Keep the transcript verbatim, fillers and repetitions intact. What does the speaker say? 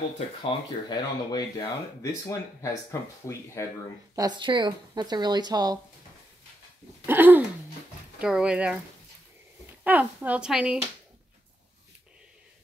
To conk your head on the way down. This one has complete headroom. That's true. That's a really tall doorway there. Oh, little tiny.